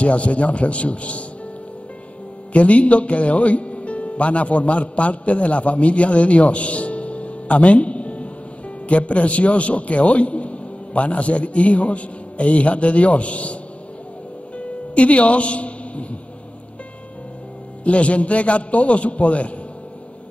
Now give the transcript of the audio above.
Señor Jesús. Qué lindo que de hoy van a formar parte de la familia de Dios. Amén. Qué precioso que hoy van a ser hijos e hijas de Dios. Y Dios les entrega todo su poder.